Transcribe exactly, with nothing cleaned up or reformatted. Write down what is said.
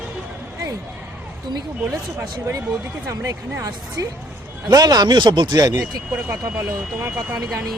এই, তুমি কি বলেছো পাশের বাড়ি বৌদিকে যে আমরা এখানে আসছি? না না, আমি ওসব বলতে চাইনি। ঠিক করে কথা বলো, তোমার কথা আমি জানি।